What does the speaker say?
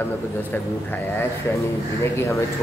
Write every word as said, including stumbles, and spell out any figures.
मेरे को जस्ट अभी उठाया है श्रेणी जी ने कि हमें।